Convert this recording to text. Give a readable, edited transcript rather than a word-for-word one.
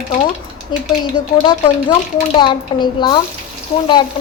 இப்போ இது கூட கொஞ்சம் பூண்டு ஆட் பண்ணிக்கலாம். பூண்டு ஆட் பண்ணி.